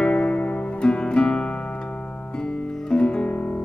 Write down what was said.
(no speech)